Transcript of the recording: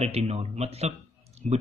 Retinol मतलब।